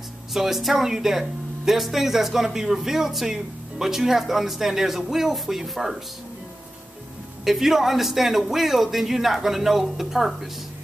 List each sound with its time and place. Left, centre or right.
0.3 s a man's voice: centre
7.4 s a man's voice: centre